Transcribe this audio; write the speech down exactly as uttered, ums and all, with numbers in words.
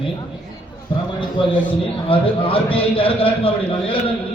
ಪ್ರಾಮಾಣಿಕವಾಗಿ ಹೇಳ್ತೀನಿ. ಅದು R B I ಯಾರು ಗಲಾಟೆ ಮಾಡಬೇಡಿ. ನಾನು ಹೇಳೋದನ್ನ.